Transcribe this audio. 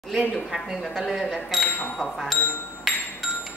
เล่นอยู่พักนึงแล้วก็เลิกแล้วกลายเป็นของขอบฟ้าเลย